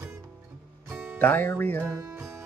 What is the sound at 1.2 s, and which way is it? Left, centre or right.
Speech, left.